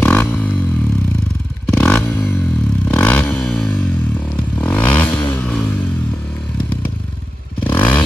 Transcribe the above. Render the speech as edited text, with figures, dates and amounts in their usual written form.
(no speech)